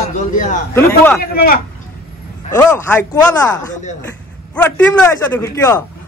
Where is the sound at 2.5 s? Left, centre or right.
Centre.